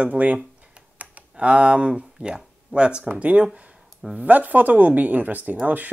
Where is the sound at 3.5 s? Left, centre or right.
Right.